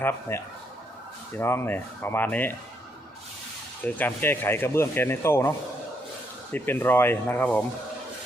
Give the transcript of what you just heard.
ครับเนี่ย พี่น้องเนี่ยประมาณนี้ คือการแก้ไขกระเบื้องแกรนิโต้เนาะ ที่เป็นรอยนะครับผม